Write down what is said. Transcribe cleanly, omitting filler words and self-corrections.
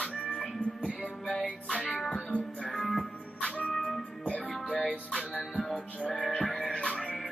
Big bang, take little thing. Every day spilling no drink.